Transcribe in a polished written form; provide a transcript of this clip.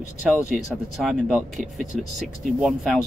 Which tells you it's had the timing belt kit fitted at 61,000